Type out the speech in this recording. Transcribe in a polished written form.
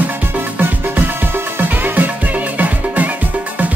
(no speech)